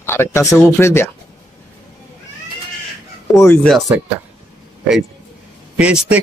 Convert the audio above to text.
আরেকটা আছে উপরে দেয়া, ওই যে আছে একটা, এই পেজ।